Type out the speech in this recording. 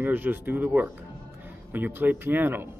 Fingers just do the work. When you play piano,